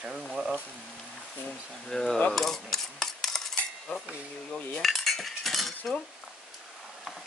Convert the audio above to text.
Ớt vô. Ớt nhiều vô vậy á. Sướng.